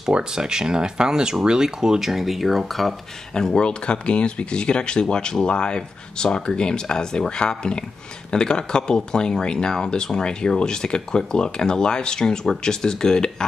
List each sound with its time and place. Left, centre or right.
0.1 s speech: centre
2.0 s speech: centre
3.3 s speech: left